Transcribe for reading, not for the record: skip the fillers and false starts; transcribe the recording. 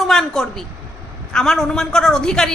অনুমান করবি? আমার অনুমান করার অধিকারই।